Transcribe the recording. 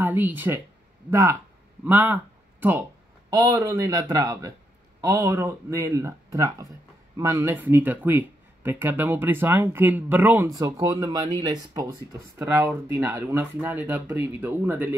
Alice D'Amato, oro nella trave, oro nella trave. Ma non è finita qui, perché abbiamo preso anche il bronzo con Manila Esposito, straordinario, una finale da brivido, una delle